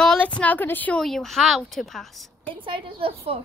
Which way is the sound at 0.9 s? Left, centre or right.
Centre.